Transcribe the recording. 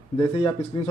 जैसे ही आप स्क्रीनशॉट